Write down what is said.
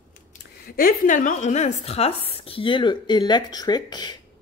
Et finalement, on a un strass qui est le Electric.